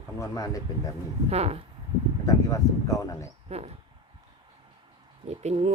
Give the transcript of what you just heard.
คำนวณมาได้เป็นแบบนี้ ค่ะ ตั้งที่ว่าสูตรเก่านั่นแหละ ค่ะ นี่เป็น